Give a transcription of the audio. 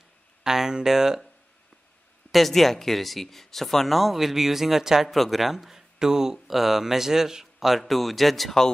and test the accuracy. So for now, we'll be using a chat program to measure or to judge how